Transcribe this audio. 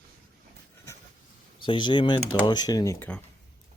Zajrzyjmy do silnika.